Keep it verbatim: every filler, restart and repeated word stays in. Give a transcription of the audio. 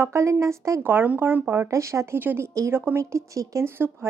সকালের নাস্তায় গরম গরম পরোটার সাথে যদি এইরকম একটি চিকেন স্যুপ হয়।